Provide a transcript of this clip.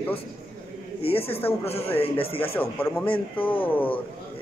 Y ese está un proceso de investigación. Por el momento,